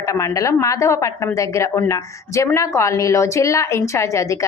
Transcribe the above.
మండలం మాధవపట్నం దగ్గర ఉన్న జమునా కాలనీలో జిల్లా ఇన్ఛార్జ్ అధికారి.